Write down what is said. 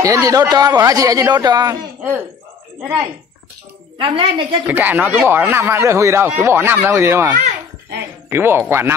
Yến chị đốt cho, bỏ ra chị, chị đốt cho. Ừ, đây đây. Cầm lên để cho cái kệ nó cứ bỏ nó nằm ra được gì đâu, cứ bỏ nằm ra gì đâu mà. Cứ bỏ quả nằm.